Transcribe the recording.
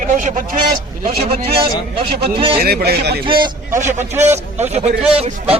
925, 925, 925, 925, 925, 925.